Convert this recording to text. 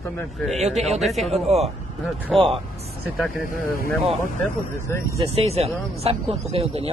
Também, porque eu defendo, ó. Você tá aqui no mesmo quanto tempo? 16? 16 anos. Sabe quanto ganha o Daniel?